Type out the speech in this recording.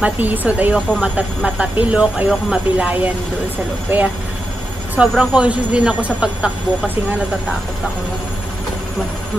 Matisod, ayoko matapilok, ayoko mapilayan doon sa loob. Kaya sobrang conscious din ako sa pagtakbo kasi nga natatakot ako.